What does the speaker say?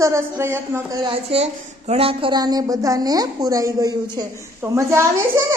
સરસ પ્રયત્નો કર્યા છે. ઘણા ખરાને બધાને પૂરાઈ ગયું છે. તો મજા આવે છે ને?